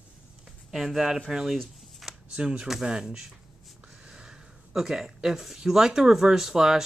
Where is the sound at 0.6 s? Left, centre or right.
Centre.